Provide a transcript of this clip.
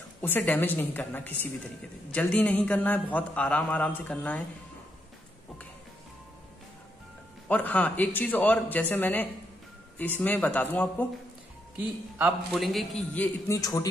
उसे डैमेज नहीं करना किसी भी तरीके से, जल्दी नहीं करना है, बहुत आराम आराम से करना है। ओके, और हाँ एक चीज़ और, जैसे मैंने इसमें बता दूं आपको कि आप बोलेंगे कि ये इतनी छोटी।